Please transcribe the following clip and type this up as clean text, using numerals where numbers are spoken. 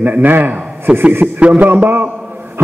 Now, see what I'm talking about?